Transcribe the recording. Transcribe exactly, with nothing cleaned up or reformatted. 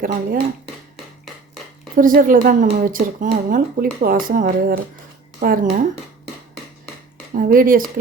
இல்லையா, ஃப்ரிட்ஜரில் தான் நம்ம வச்சுருக்கோம். அதனால் புளிப்பு வாசனை வரவே வர பாருங்கள். நான் வீடியோ.